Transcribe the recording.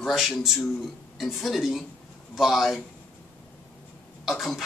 Regression to infinity by a